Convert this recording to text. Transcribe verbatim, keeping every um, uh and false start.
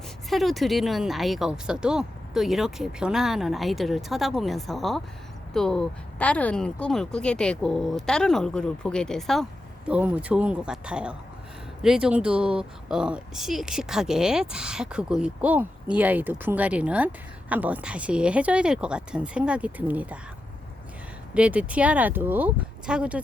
새로 들이는 아이가 없어도 또 이렇게 변화하는 아이들을 쳐다보면서 또 다른 꿈을 꾸게 되고 다른 얼굴을 보게 돼서 너무 좋은 것 같아요. 레종도 어, 씩씩하게 잘 크고 있고 이 아이도 분갈이는 한번 다시 해줘야 될 것 같은 생각이 듭니다. 레드 티아라도 자구도.